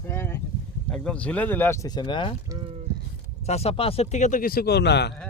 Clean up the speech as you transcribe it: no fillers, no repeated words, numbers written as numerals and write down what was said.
একদম ঝুলে ঝুলে আসতেছে না চাচা? পাশের থেকে তো কিছু কর না।